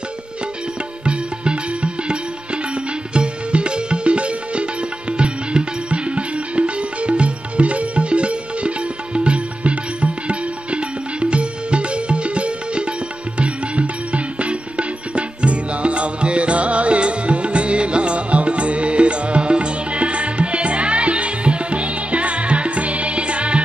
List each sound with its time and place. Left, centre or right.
1.0 s music: right